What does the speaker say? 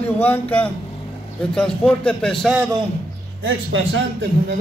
Huanca, de transporte pesado, ex pasante, fundador.